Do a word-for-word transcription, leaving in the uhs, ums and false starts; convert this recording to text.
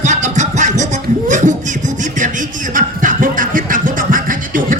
ฟาดกับขับไฟหัวบังหัวคู่กี้สูสีเปลี่ยนหนีกี้มาต่างคนต่างคิดต่างคนต่างผ่านใครจะอยู่ใคร